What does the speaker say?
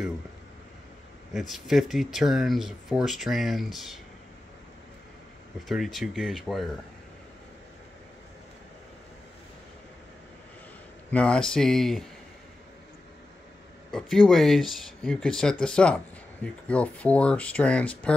It's 50 turns, 4 strands with 32 gauge wire. Now I see a few ways you could set this up. You could go 4 strands.